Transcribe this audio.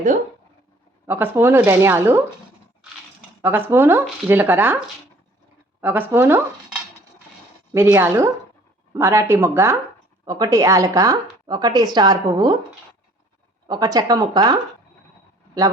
ఒక స్పూను ధనియాలు, ఒక స్పూను జీలకర్ర, ఒక స్పూను మిరియాలు, మరాఠీ మొగ్గ, 1 యాలక, 1 స్టార్ పువ్వు, ఒక చెక్క ముక్క.